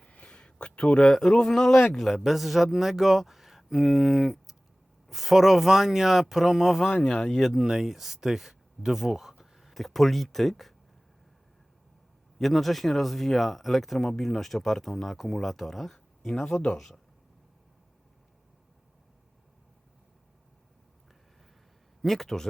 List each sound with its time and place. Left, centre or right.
0.1 s a sound: centre
1.1 s speech: centre
12.4 s speech: centre
22.0 s speech: centre